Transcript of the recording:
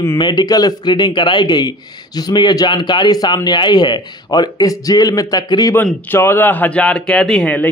Medical screening कराई गई, जिसमें यह जानकारी सामने आई है। और इस जेल में तकरीबन 14,000 कैदी हैं।